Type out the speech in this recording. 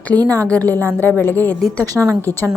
Clean ಆಗಿರಲಿಲ್ಲ ಅಂದರೆ ಬೆಳಗ್ಗೆ ಎದ್ದಿದ ತಕ್ಷಣ ನಂಗೆ ಕಿಚನ್.